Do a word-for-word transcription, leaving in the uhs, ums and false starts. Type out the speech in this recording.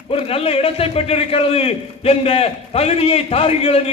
ஒரு நல்ல இடத்தை பெற்றிருக்கிறது என்ற தகுதியை தாருங்கள் என்று.